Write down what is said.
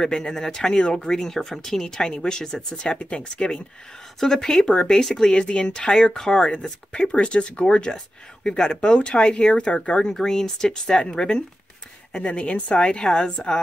Ribbon, and then a tiny little greeting here from Teeny Tiny Wishes that says Happy Thanksgiving. So the paper basically is the entire card, and this paper is just gorgeous. We've got a bow tied here with our garden green stitch satin ribbon, and then the inside has